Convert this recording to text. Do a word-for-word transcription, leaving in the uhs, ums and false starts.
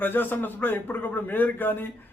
ప్రజా సమస్యలపై ఎప్పటికప్పుడు మేయర్ కానీ.